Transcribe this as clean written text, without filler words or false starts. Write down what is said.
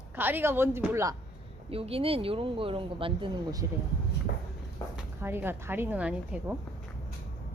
가리가 뭔지 몰라. 여기는 요런 거 요런 거 만드는 곳이래요. 가리가 다리는 아닐 테고.